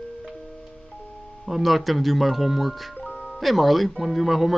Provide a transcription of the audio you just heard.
I'm not going to do my homework. Hey, Marley, want to do my homework?